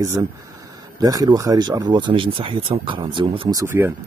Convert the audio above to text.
Iɛizzen daxel wa xarij أرض الوطن, ijj n taḥiyya tameqqrant zi umatwem Sufyan.